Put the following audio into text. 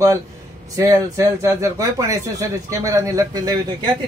Cell charger, કોઈ પણ accessories કેમેરાની લગતી લેવી તો ક્યાંથી?